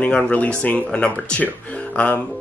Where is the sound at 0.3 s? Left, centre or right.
Centre.